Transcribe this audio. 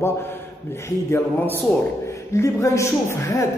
من الحي ديال المنصور. اللي بغى يشوف هاد.